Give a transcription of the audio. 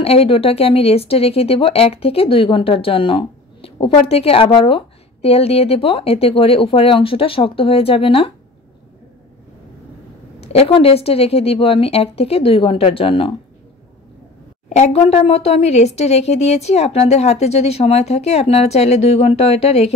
এই ডোটাকে আমি রেস্টে রেখে দেব 1 থেকে 2 ঘন্টার জন্য। উপর থেকে আবারও তেল দিয়ে দেব, এতে করে উপরের অংশটা শক্ত হয়ে যাবে না। এখন রেস্টে রেখে দিব আমি 1 থেকে 2 ঘন্টার জন্য। 1 ঘন্টার মতো আমি রেস্টে রেখে দিয়েছি। আপনাদের হাতে যদি সময় থাকে আপনারা চাইলে 2 ঘন্টাও এটা রেখে